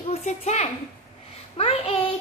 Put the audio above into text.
Equals to 10. My age.